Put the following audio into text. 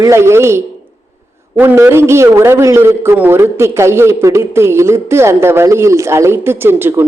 பிள்ளையை உன் நெருங்கிய உறவில் இருக்கும் ஒருத்தி கையை பிடித்து இழுத்து அந்த வழியில் அழைத்து சென்று.